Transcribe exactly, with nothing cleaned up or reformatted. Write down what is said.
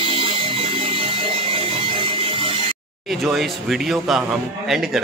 जो इस वीडियो का हम एंड कर।